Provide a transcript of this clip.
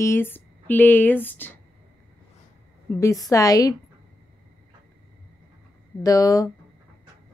Is placed beside the.